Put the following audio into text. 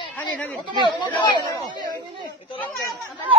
Hangin, hangin.